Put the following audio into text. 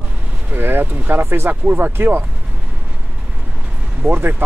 É, um cara fez a curva aqui, ó. Bordentown.